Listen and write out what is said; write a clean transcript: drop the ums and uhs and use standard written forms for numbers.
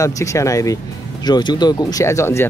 Chiếc xe này thì rồi chúng tôi cũng sẽ dọn dẹp.